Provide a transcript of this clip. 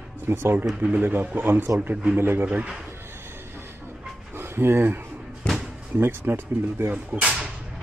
इसमें सॉल्टेड भी मिलेगा आपको, अनसॉल्टेड भी मिलेगा, राइट। ये मिक्स नट्स भी मिलते हैं आपको।